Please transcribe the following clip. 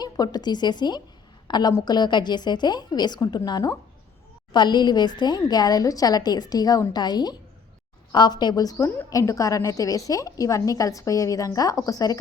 పొట్టు తీసేసి అలా ముక్కలుగా కట్ చేసి అయితే వేసుకుంటున్నాను. పల్లీలు వేస్తే గారెలు చాలా టేస్టీగా ఉంటాయి. Half table spoon ఎండు కారాన్ని అయితే వేసి ఇవన్నీ కలిసిపోయే విధంగా ఒకసారి.